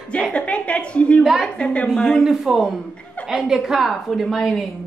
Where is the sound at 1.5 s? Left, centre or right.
Centre.